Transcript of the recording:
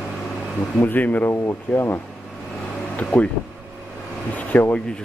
Вот музей Мирового океана. Такой ихтиологический.